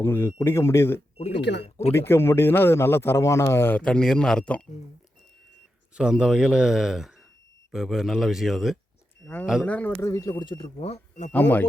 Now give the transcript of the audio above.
உங்களுக்கு குடிக்க முடியுது. குடிக்கலாம். குடிக்க முடியுதுன்னா அது நல்ல தரமான தண்ணீர்னு அர்த்தம். ஸோ அந்த வகையில் இப்போ நல்ல விஷயம் அது. நாங்கள் மினரல் வாட்டர் வீட்டில் குடிச்சிட்டு இருப்போம். ஆமாம்.